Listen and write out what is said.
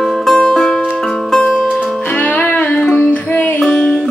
I'm crazy.